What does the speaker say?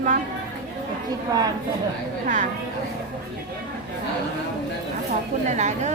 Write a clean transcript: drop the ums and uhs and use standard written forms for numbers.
บ่ ก็คิดว่า ค่ะ ขอบคุณหลายๆเด้อ